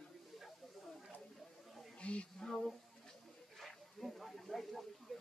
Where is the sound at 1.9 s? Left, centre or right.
Left.